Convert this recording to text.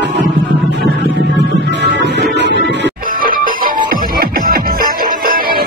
(no speech)